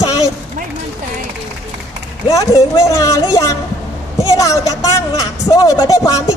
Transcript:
ใจ ไม่มั่นใจ แล้วถึงเวลาหรือยังที่เราจะตั้งหลักสู้ไปด้วยความที่